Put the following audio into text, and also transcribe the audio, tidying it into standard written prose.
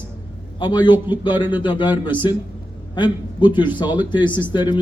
Ama yokluklarını da vermesin. Hem bu tür sağlık tesislerimiz